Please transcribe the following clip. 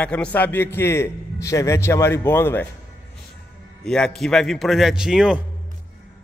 Eu não sabia que Chevette tinha maribondo, velho. E aqui vai vir projetinho.